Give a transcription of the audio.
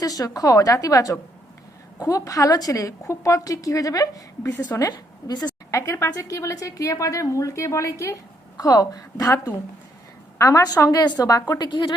খ, জাতিবাচক। খুব ভালো ছেলে, খুব পদটি কি হয়ে যাবে? বিশেষণের বিশেষ। 1-এর 5-এ কি বলেছে? ক্রিয়াপদের মূলকে বলে কি? খ, ধাতু। আমার সঙ্গে এসো বাক্যটি কি হয়ে যাবে?